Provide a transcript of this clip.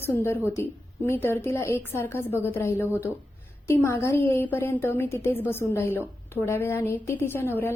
सुंदर होती. मी तर तिला एकसारखाच बघत राहिलो होतो. ती माघारी येईपर्यंत मी तिथेच बसून राहिलो. थोड्या वेळाने ती तिच्या नवऱ्याला.